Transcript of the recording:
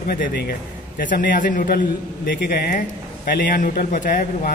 में दे देंगे। जैसे हमने यहाँ से न्यूट्रल लेके गए हैं, पहले यहाँ न्यूट्रल पहुँचाया, फिर वहाँ।